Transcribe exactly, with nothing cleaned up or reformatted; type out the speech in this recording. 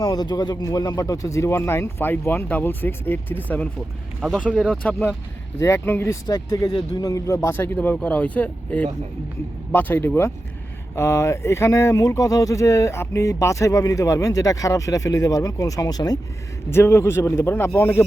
আমাদের যোগাযোগ মোবাইল নাম্বারটা হচ্ছে zero one nine five one double six eight three seven four. আর দর্শক, এটা হচ্ছে আপনার যে এক নং ইট স্ট্রাইক থেকে যে দুই নং ইট বাছাইকৃতভাবে করা হয়েছে এই বাছাইটাগুলো। এখানে মূল কথা হচ্ছে যে আপনি বাছাইভাবে নিতে পারবেন, যেটা খারাপ সেটা ফেলে দিতে পারবেন, কোনো সমস্যা নেই, যেভাবে খুশি সেভাবে নিতে পারবেন। আপনার অনেকে।